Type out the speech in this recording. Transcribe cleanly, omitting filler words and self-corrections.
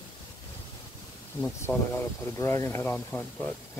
I almost thought I ought to put a dragon head on front, but